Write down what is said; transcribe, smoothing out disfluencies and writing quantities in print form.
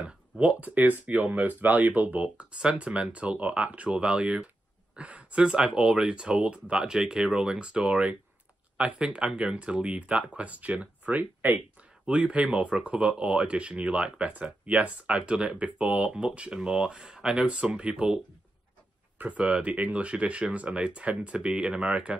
What is your most valuable book, sentimental or actual value? Since I've already told that J.K. Rowling story, I think I'm going to leave that question free. 8. Will you pay more for a cover or edition you like better? Yes, I've done it before, much and more. I know some people prefer the English editions and they tend to be in America.